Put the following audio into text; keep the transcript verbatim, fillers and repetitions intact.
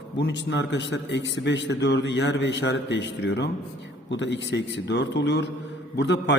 Bunun için de arkadaşlar eksi beş ile dördü yer ve işaret değiştiriyorum. Bu da x eksi dört oluyor. Burada pay